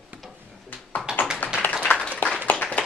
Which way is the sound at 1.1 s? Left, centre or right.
Centre.